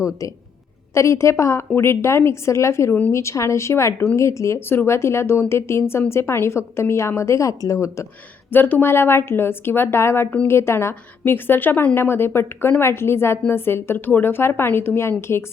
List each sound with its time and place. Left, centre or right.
0.9 s a woman's voice: left
1.7 s a woman's voice: left
8.5 s a woman's voice: left
8.9 s a woman's voice: left